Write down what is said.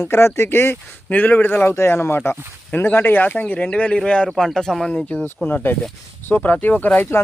సంక్రాంతికి నిధులు విడుదల అవుతాయి అన్నమాట. ఎందుకంటే యాసంగి 2026 పంట సంబంధించి చూసుకున్నట్టయితే సో ప్రతి ఒక్క రైతులు.